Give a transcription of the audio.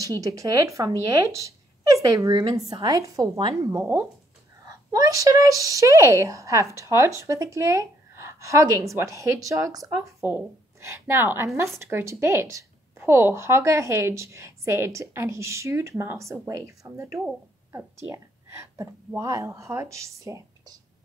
He declared from the edge. Is there room inside for one more? Why should I share? Huffed Hodge with a glare. Hogging's what hedgehogs are for. Now I must go to bed, poor Hogger Hedge said, and he shooed Mouse away from the door. Oh dear. But while Hodge slept.